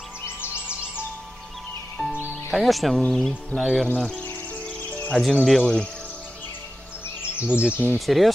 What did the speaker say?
Конечно, наверное, один белый будет неинтересно.